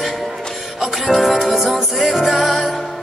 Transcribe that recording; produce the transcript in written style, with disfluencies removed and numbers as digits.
Okrętów odchodzących w dal.